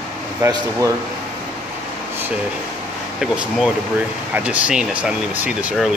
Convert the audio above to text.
Invest the work. Shit. Here goes some more debris. I just seen this. I didn't even see this earlier.